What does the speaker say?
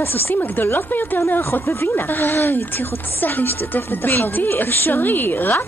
הסוסים הגדולות ביותר נערכות בווינה. הייתי רוצה להשתתף בתחרות. בלתי אפשרי, רק